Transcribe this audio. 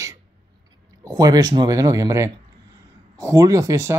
Jueves 9 de noviembre, Julio César.